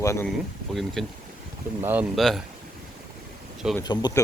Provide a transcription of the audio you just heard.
하는 거기는 좀 나은데 저기 전봇대.